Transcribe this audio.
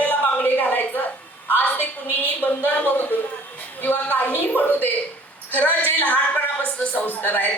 बांगडी घालायचं. आज ते कुणीही बंधन म्हणू दे किंवा काहीही म्हणू दे, खरं जे लहानपणापासून संस्कार आहेत.